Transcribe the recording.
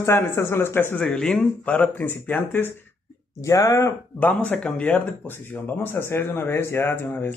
Están? Estas son las clases de violín para principiantes. Ya vamos a cambiar de posición. Vamos a hacer de una vez, ya de una vez.